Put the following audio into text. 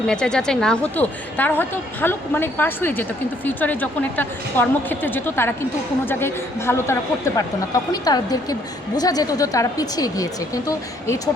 মেচাই যাচাই না হতো, তারা হয়তো ভালো মানে পাশ হয়ে যেত, কিন্তু ফিউচারে যখন একটা কর্মক্ষেত্রে যেত তারা কিন্তু কোনো জায়গায় ভালো তারা করতে পারতো না। তখনই তাদেরকে বোঝা যেত যে তারা পিছিয়ে গিয়েছে। কিন্তু এই ছোট।